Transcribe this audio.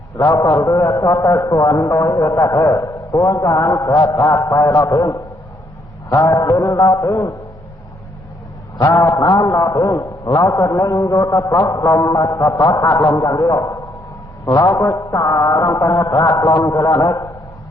เราก็เลือกเอาแต่ส่วนโดยเอกเทศตัวอย่างแค่ธาตุไฟเราทิ้ง ธาตุดินเราทิ้ง ธาตุน้ำเราทิ้งเราจะนิ่งอยู่เฉพาะลมเฉพาะธาตุลมอย่างเดียว เราก็จ่าลงไปในธาตุลมทีละนิด